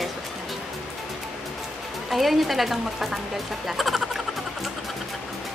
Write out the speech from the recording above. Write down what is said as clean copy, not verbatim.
Pesos na siya. Ayaw niya talagang magpatanggal sa plastic.